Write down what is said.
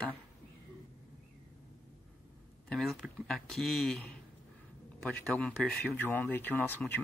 Tá? Até mesmo porque aqui pode ter algum perfil de onda aí que o nosso multímetro.